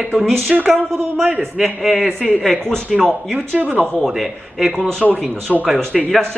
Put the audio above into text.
2週間ほど前ですね、公式の YouTube の方で、この商品の紹介をしていらっしゃ